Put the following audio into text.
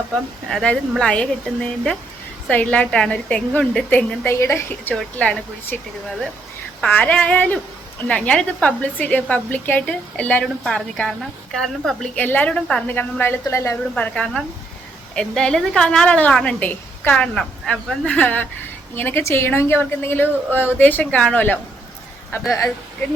അപ്പം അതായത് നമ്മൾ അയ കെട്ടുന്നതിന്റെ സൈഡിലായിട്ടാണ് ഒരു തെങ്ങുണ്ട്, തെങ്ങും തൈയുടെ ചുവട്ടിലാണ് കുഴിച്ചിട്ടിരുന്നത്. അപ്പം ആരായാലും ഞാനിത് പബ്ലിക്കായിട്ട് എല്ലാവരോടും പറഞ്ഞു. കാരണം പബ്ലിക് എല്ലാവരോടും പറഞ്ഞു, കാരണം നമ്മുടെ അയലത്തുള്ള എല്ലാവരോടും പറഞ്ഞു. കാരണം എന്തായാലും ഇത് നാലാൾ കാണണ്ടേ, കാണണം. അപ്പം ഇങ്ങനെയൊക്കെ ചെയ്യണമെങ്കിൽ അവർക്ക് എന്തെങ്കിലും ഉദ്ദേശം കാണുമല്ലോ. അപ്പം അത്.